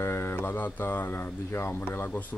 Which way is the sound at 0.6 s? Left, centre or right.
Left.